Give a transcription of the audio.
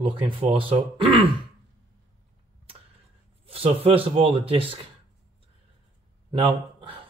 looking for. So first of all, the disc. Now,